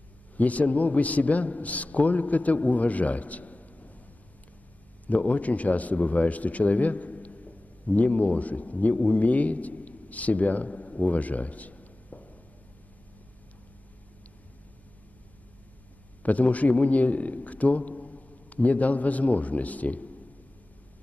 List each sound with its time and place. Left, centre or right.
0.4 s a man's voice: left
5.0 s a man's voice: left
16.2 s a man's voice: left